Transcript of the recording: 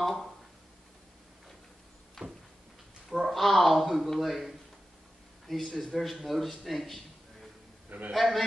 For all who believe. He says there's no distinction. Amen. That means